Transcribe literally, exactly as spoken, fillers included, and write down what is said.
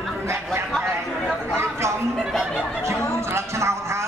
អ្នកចាត់ចែងរៀបចំជូនស្លឹកឆ្នោតហើយ។